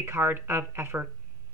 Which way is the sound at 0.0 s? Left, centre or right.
Right.